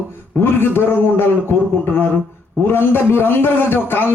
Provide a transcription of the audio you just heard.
ఊరికి దూరంగా ఉండాలని కోరుకుంటున్నారు. ఊరంతా మీరందరూ కలిసి ఒక కాలనీ.